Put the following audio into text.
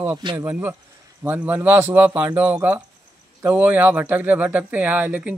अपने वनवास हुआ पांडवों का, तो वो यहाँ भटकते भटकते यहाँ आए। लेकिन।